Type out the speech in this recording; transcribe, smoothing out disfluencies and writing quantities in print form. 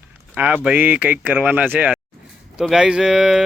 આ ભાઈ કંઈક કરવાના છે. તો ગાઈઝ.